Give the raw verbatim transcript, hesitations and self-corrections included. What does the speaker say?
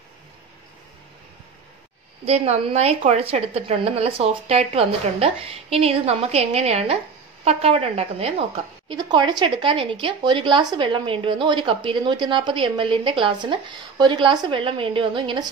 ഇത് നന്നായി കുഴച്ചെടുത്തിട്ടുണ്ട്, നല്ല സോഫ്റ്റായിട്ട് വന്നിട്ടുണ്ട്. ഇനി ഇത് നമുക്ക് എങ്ങനെയാണ് പക്കാവട ഉണ്ടാക്കുന്നത് നോക്കാം. ഇത് കുഴച്ചെടുക്കാൻ എനിക്ക് ഒരു ഗ്ലാസ് വെള്ളം വേണ്ടി വന്നു. ഒരു കപ്പ് ഇരുന്നൂറ്റി നാൽപ്പത് എം എല്ലിന്റെ ഗ്ലാസ്സിന് ഒരു ഗ്ലാസ് വെള്ളം വേണ്ടി വന്നു. ഇങ്ങനെ.